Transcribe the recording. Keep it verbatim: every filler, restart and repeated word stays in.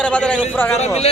বাজারে পুরা।